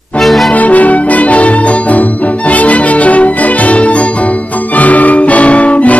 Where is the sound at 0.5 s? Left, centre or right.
Left.